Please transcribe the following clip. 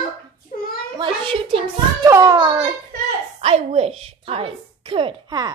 My shooting star. I wish I could have.